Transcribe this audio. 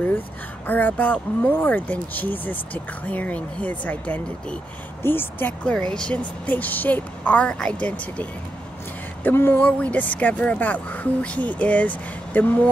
Ruth are about more than Jesus declaring his identity. These declarations, they shape our identity. The more we discover about who he is, the more